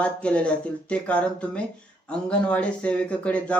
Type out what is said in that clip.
बाद केलेले असतील, ते कारण तुम्ही अंगणवाडी सेविकेकडे जाऊन.